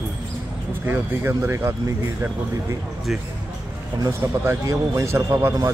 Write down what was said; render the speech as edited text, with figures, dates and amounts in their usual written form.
उसकी अवधि के अंदर एक आदमी की डेड बॉडी थी जी। हमने उसका पता किया, वो वहीं सरफाबाद में।